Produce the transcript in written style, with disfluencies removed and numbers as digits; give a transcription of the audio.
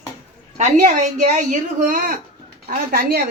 தண்ணியாக வைங்க, இருக்கும். ஆனால் தண்ணியாக.